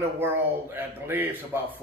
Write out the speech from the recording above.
The world at least about